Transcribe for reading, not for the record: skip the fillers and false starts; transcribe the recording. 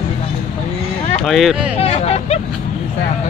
Khair. Bisa.